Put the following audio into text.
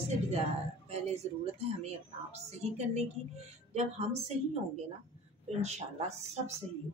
सबसे पहले ज़रूरत है हमें अपना आप सही करने की। जब हम सही होंगे ना तो इंशाअल्लाह सब सही।